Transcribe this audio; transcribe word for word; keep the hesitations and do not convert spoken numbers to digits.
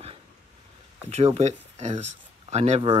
The drill bit is, I never